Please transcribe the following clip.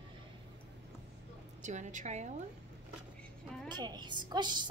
Do you want to try, Ella? Okay, squish.